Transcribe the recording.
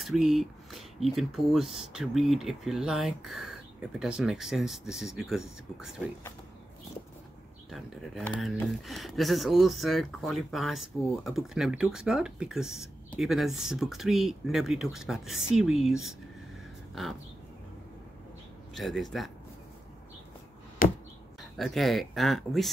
3. You can pause to read if you like. If it doesn't make sense, this is because it's book 3. Dun, dun, dun, dun. This is also qualifies for a book that nobody talks about, because even though this is book 3, nobody talks about the series. So there's that. Okay, we